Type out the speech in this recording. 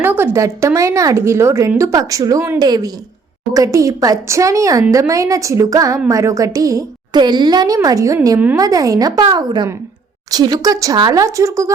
ఒక దట్టమైన అడవిలో రెండు పక్షులు ఉండేవి. ఒకటి పచ్చని అందమైన చిలుక, మరొకటి తెల్లని మరియు నెమ్మదైన పావురం. చిలుక చాలా చురుకుగా.